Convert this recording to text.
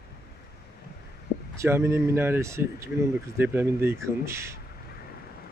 Caminin minaresi 2019 depreminde yıkılmış.